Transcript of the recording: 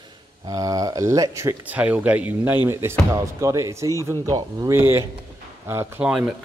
Electric tailgate, you name it, this car's got it. It's even got rear climate